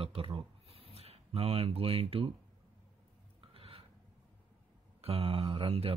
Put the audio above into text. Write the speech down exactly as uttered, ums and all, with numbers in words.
Role. Now I am going to uh, run the.